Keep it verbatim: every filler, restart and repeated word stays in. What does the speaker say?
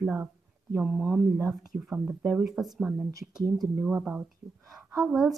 love. Your mom loved you from the very first moment she came to know about you. How else